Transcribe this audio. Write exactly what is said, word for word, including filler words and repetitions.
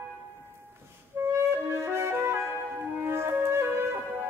(no speech)